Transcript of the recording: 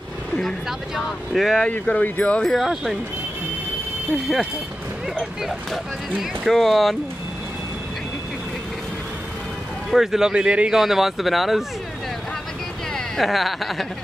Got myself a job. Yeah, you've got a wee job here, Aisling. Go on. Where's the lovely lady gone that wants the bananas? I don't know. Have a good day.